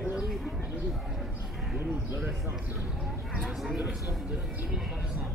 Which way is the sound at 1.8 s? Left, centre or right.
Right.